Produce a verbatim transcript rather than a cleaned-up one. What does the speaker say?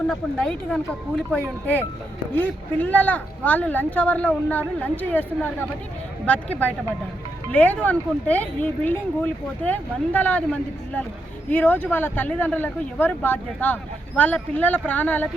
ఉన్నప్పుడు నైట్ కనుక కూలిపోయి ఉంటే ఈ పిల్లల వాళ్ళు లంచ్ అవర్లో ఉన్నారు, లంచ్ చేస్తున్నారు కాబట్టి బతికి బయటపడ్డారు. లేదు అనుకుంటే ఈ బిల్డింగ్ కూలిపోతే వందలాది మంది పిల్లలు ఈరోజు వాళ్ళ తల్లిదండ్రులకు ఎవరు బాధ్యత? వాళ్ళ పిల్లల ప్రాణాలకు.